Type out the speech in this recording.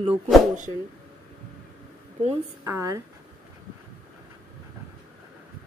Locomotion. Bones are.